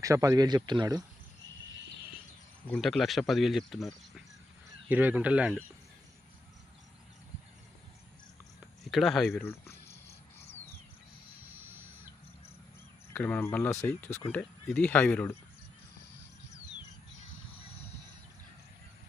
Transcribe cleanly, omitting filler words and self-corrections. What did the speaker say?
1,10,000 చెప్తున్నాడు. గుంటకు 1,10,000 చెప్తున్నారు. 20 గుంటల ల్యాండ్. ఇక్కడ హైవే రోడ్. ఇక్కడ మనం బండ్లు వస్తాయి చూసుకుంటే ఇది హైవే రోడ్.